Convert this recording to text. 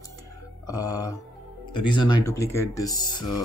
The reason I duplicate this